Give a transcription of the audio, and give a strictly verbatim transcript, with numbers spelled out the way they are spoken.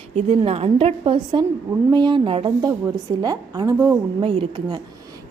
இது hundred percent உண்மையாக நடந்த ஒரு சில அனுபவ உண்மை இருக்குங்க.